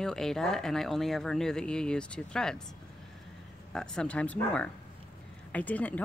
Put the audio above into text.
Aida, and I only ever knew that you used 2 threads, sometimes more. I didn't know.